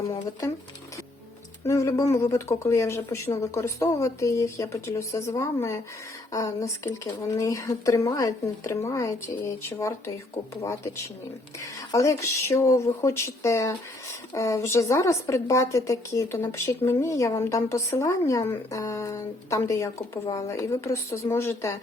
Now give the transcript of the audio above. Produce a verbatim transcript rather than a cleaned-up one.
Замовити. Ну і в будь-якому випадку, коли я вже почну використовувати їх, я поділюся з вами, наскільки вони тримають, не тримають, і чи варто їх купувати, чи ні. Але якщо ви хочете вже зараз придбати такі, то напишіть мені, я вам дам посилання там, де я купувала, і ви просто зможете.